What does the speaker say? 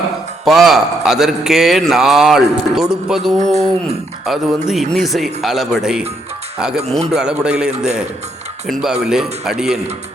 ப அதற்கே நாள் தொடுப்பதும் அது இன்னிசை அளபடை. ஆக மூன்று அளபடைகளை இந்த வெண்பாவிலே அடியேன்.